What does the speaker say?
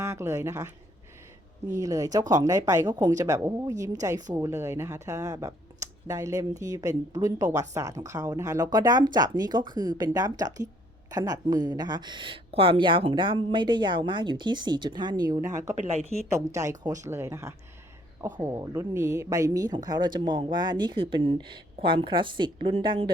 ากๆเลยนะคะ นี่เลยเจ้าของได้ไปก็คงจะแบบโอ้ยิ้มใจฟูเลยนะคะ ถ้าแบบ ได้เล่มที่เป็นรุ่นประวัติศาสตร์ของเขานะคะ แล้วก็ด้ามจับนี่ก็คือเป็นด้ามจับที่ถนัดมือนะคะ ความยาวของด้ามไม่ได้ยาวมากอยู่ที่ 4.5 นิ้วนะคะ ก็เป็นอะไรที่ตรงใจโค้ชเลยนะคะ โอ้โห รุ่นนี้ใบมีดของเขาเราจะมองว่านี่คือเป็นความคลาสสิกรุ่นดั้งเดิม